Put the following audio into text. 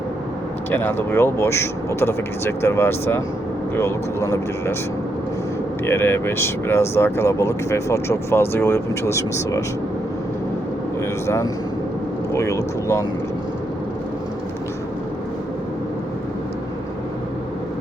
Genelde bu yol boş. O tarafa gidecekler varsa bu yolu kullanabilirler. Diğer E5 biraz daha kalabalık ve çok fazla yol yapım çalışması var. O yüzden o yolu kullanmıyorum.